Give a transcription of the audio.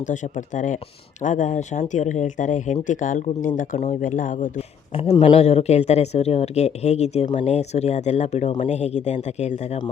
ಸಂತೋಷ ಪಡ್ತಾರೆ. ಆಗ ಶಾಂತಿಯವರು ಹೇಳ್ತಾರೆ, ಹೆಂಡತಿ ಕಾಲ್ಗುಣದಿಂದ ಕಣೋ ಇವೆಲ್ಲ ಆಗೋದು. ಆಗ ಮನೋಜ್ ಅವರು ಕೇಳ್ತಾರೆ ಸೂರ್ಯ ಅವ್ರಿಗೆ, ಹೇಗಿದೆಯೋ ಮನೆ ಸೂರ್ಯ, ಅದೆಲ್ಲ ಬಿಡೋ, ಮನೆ ಹೇಗಿದೆ ಅಂತ ಕೇಳಿದಾಗ.